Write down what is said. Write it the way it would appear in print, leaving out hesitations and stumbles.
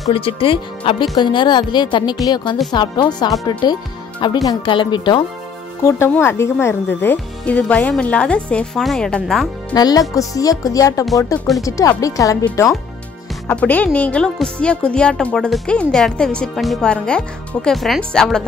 குளிச்சுட்டு அப்படியே கொஞ்ச நேரம் அதுலேயே தண்ணிக்குள்ளேயே உட்காந்து சாப்பிட்டோம். சாப்பிட்டுட்டு அப்படி நாங்கள் கிளம்பிட்டோம். கூட்டமும் அதிகமாக இருந்தது. இது பயம் இல்லாத சேஃபான இடம்தான். நல்லா குசியாக குதியாட்டம் போட்டு குளிச்சுட்டு அப்படியே கிளம்பிட்டோம். அப்படியே நீங்களும் குசியாக குதியாட்டம் போடுறதுக்கு இந்த இடத்த விசிட் பண்ணி பாருங்கள். ஓகே ஃப்ரெண்ட்ஸ், அவ்வளோதான்.